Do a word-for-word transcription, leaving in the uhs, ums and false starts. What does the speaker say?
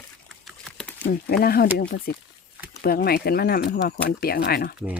อืมเวลาเราดึงเพิ่นสิเปลือกใหม่ขึ้นมานำเพราะว่าขอนเปียกหน่อยเนาะ แม่